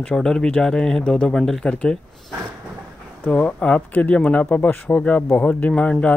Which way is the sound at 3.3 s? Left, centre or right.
Centre.